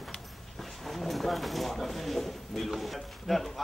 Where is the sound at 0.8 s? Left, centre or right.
Centre.